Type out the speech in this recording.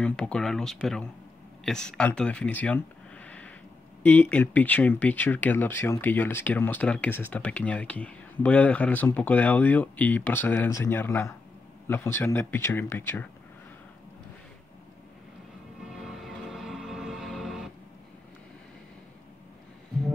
Un poco la luz, pero es alta definición. Y el Picture in Picture, que es la opción que yo les quiero mostrar, que es esta pequeña de aquí. Voy a dejarles un poco de audio y proceder a enseñar la función de Picture in Picture.